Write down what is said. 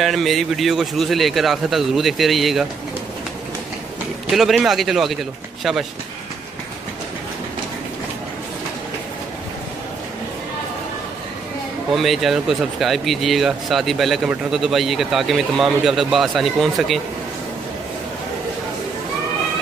मेरी वीडियो को शुरू से लेकर आखिर तक ज़रूर देखते रहिएगा। चलो इब्राहिम आगे चलो, आगे चलो, शाबाश। और मेरे चैनल को सब्सक्राइब कीजिएगा, साथ ही bell icon button को दबाइएगा ताकि मैं तमाम वीडियो आप तक बआसानी पहुंच सकें।